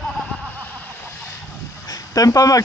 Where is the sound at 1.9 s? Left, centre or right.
Left.